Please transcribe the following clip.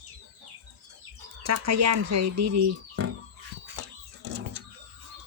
ซักขย้านใส่ดีๆ